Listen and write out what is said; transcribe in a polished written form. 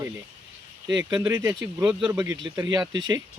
ते एकंदरीत याची ग्रोथ जर बघितली तर ही अतिशय.